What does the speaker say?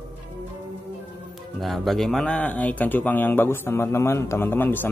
Nah, bagaimana ikan cupang yang bagus teman-teman? Teman-teman bisa